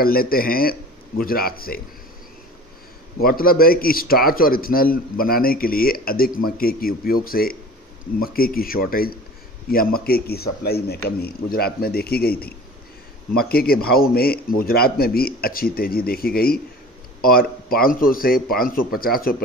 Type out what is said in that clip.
कर लेते हैं गुजरात से। गौरतलब है कि स्टार्च और इथेनॉल बनाने के लिए अधिक मक्के की उपयोग से मक्के की शॉर्टेज या मक्के की सप्लाई में कमी गुजरात में देखी गई थी। मक्के के भाव में गुजरात में भी अच्छी तेज़ी देखी गई और 500 से 550 रुपये।